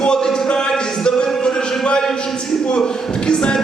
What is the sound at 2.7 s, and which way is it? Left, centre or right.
Speech, left.